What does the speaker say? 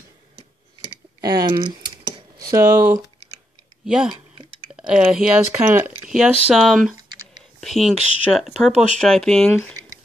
So yeah, he has some purple striping.